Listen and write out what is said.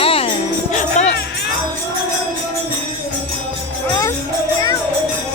হ্যাঁ। তবে।